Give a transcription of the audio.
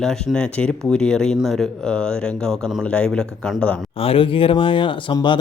അഭിലാഷിനെ ചെരുപ്പൂരി എറിയുന്ന ഒരു രംഗമൊക്കെ നമ്മൾ ലൈവിലൊക്കെ കണ്ടതാണ്. ആരോഗ്യകരമായ സംവാദ.